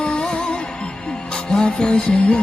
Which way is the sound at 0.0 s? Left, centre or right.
Left.